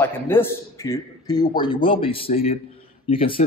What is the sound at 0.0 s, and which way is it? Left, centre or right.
A man's voice, centre.